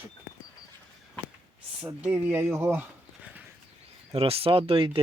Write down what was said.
Садив я його розсадою.